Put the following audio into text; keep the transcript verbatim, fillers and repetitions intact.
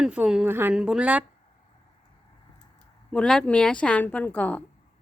ฝูงหันบุญรัตน์ บุญรัตน์เมียชาญเปิ้นก็